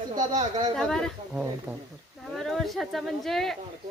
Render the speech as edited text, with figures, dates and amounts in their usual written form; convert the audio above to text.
10-12 हो, 10-12 वर्षाचा म्हणजे.